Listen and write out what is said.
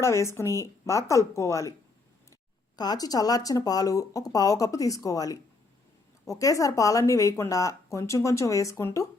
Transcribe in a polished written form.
కూడా వేసుకుని బాగా కలుపుకోవాలి. కాచి చల్లార్చిన పాలు ఒక పావు కప్పు తీసుకోవాలి. ఒకేసారి పాలన్నీ వేయకుండా కొంచెం కొంచెం వేసుకుంటూ.